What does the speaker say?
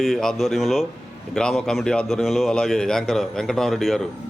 ఆధ్వర్యంలో, గ్రామ కమిటీ ఆధ్వర్యంలో, అలాగే యాంకర్ వెంకటరామరెడ్డి గారు.